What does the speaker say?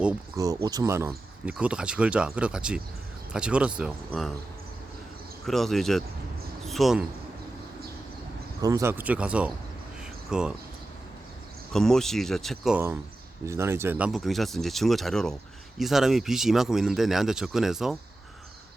5천만 원 그것도 같이 걸자. 그래 같이 걸었어요. 그래서 이제 수원 검사 그쪽에 가서 그 건모 씨 이제 채권 이제 나는 이제 남부경찰서 이제 증거 자료로 이 사람이 빚이 이만큼 있는데 내한테 접근해서.